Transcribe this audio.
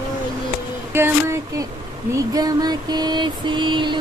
నిగమకేసీలు.